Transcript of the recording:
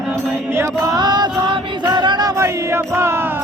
ஐயப்பா சுவாமி சரணமையப்பா.